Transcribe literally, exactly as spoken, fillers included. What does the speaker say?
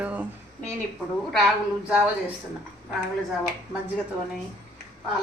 నేను ఇప్పుడు రాగులు జావ చేస్తున్నా. రాగుల జావ మజ్జిగతోని. పాల.